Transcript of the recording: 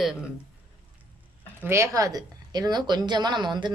வேகாது. இருங்க, கொஞ்சமாக நம்ம வந்து.